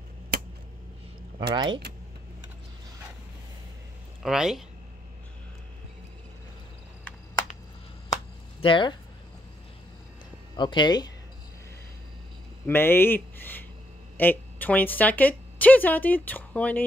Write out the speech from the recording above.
Alright. Alright. There. Okay. May 22nd, 2020.